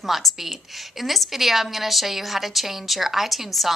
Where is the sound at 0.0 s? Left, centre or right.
Centre.